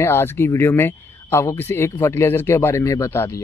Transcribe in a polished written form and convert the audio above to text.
आज की वीडियो में आपको किसी एक फर्टिलाइज़र के बारे में बता दिया।